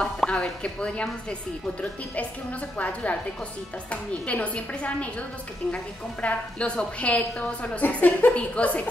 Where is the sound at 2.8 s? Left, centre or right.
Left.